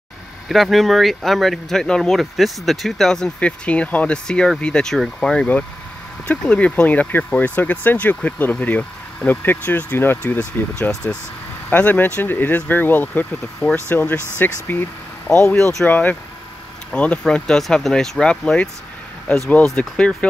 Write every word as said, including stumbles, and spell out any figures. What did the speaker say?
Good afternoon, Murray. I'm Randy from Titan Automotive. This is the two thousand fifteen Honda C R V that you're inquiring about. I took the liberty of pulling it up here for you so I could send you a quick little video. I know pictures do not do this vehicle justice. As I mentioned, it is very well equipped with a four-cylinder, six-speed, all-wheel drive. On the front does have the nice wrap lights, as well as the clear film.